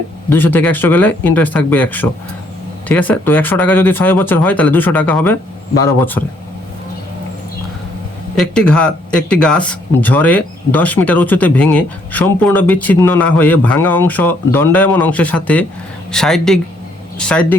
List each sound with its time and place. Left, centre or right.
0.3 s speech: centre
8.4 s speech: centre